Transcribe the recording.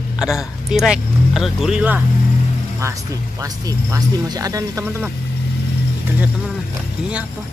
Ada T-Rex, ada gorila. Pasti, pasti, pasti masih ada nih teman-teman. Kita lihat teman-teman. Ini apa?